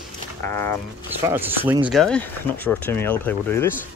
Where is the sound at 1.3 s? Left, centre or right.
Centre.